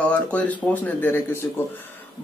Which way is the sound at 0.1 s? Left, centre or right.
Centre.